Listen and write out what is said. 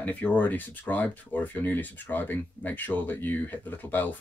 And if you're already subscribed, or if you're newly subscribing, make sure that you hit the little bell.